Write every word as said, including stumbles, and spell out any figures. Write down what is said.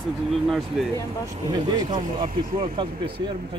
Se të duhet marrësh leje. Me leje kam aplikuar katër pesë herë, më ka.